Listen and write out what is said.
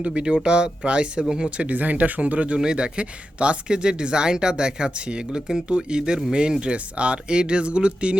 কিন্তু ভিডিওটা প্রাইস এবং হচ্ছে ডিজাইনটা সুন্দরের জন্যই দেখে। তো আজকে যে ডিজাইনটা দেখাচ্ছি এগুলো কিন্তু ঈদের মেইন ড্রেস। আর এই ড্রেসগুলো 3